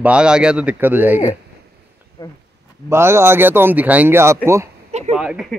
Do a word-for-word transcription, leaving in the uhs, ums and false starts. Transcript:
बाघ आ गया तो दिक्कत हो जाएगी। बाघ आ गया तो हम दिखाएंगे आपको। बाघ।